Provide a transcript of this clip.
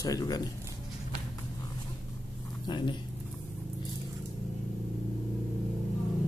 Saya juga nih. Nah ini.